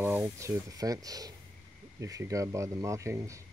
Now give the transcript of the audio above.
Parallel to the fence if you go by the markings.